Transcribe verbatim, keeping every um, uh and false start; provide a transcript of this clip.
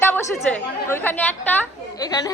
বসেছে ওইখানে একটা, এখানে।